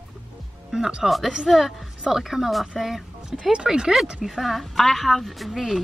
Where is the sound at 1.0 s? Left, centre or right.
Centre.